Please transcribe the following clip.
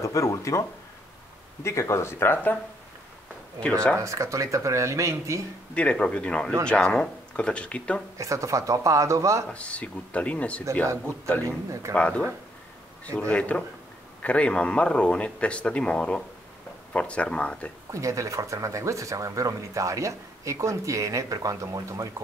Per ultimo, di che cosa si tratta? Chi lo sa? Scatoletta per alimenti? Direi proprio di no. Leggiamo cosa c'è scritto. È stato fatto a Padova. Passi Guttalin S.p.A. Guttalin, Padova. Sul retro, crema marrone, testa di moro, forze armate. Quindi è delle forze armate, questo siamo un vero militaria e contiene, per quanto molto mal